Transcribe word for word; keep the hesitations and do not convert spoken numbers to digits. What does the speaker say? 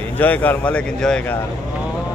Enjoy कर Malik, enjoy कर।